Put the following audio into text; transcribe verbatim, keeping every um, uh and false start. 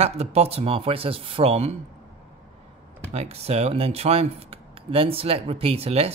Tap the bottom half where it says from, like so, and then try and then select repeater list.